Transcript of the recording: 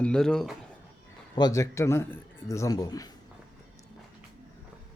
നല്ലൊരു പ്രൊജക്റ്റാണ് ഇത് സംഭവം.